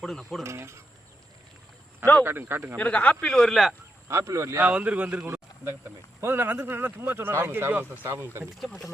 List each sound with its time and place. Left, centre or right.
0.0 s speech: centre
0.4 s speech: right
2.2 s speech: right
2.7 s speech: centre
4.1 s speech: right
4.6 s a man's voice: right
5.2 s a sound: right
6.1 s speech: right
8.6 s speech: centre